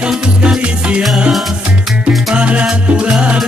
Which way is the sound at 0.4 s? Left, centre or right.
Centre.